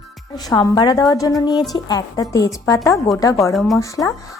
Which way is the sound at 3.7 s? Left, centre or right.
Centre.